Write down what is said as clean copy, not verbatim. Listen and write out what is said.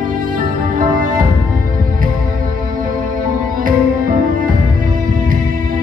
(no speech)